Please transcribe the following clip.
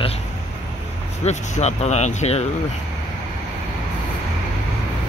Thrift shop around here.